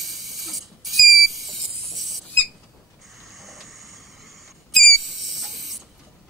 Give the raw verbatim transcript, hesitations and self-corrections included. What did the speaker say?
(no speech)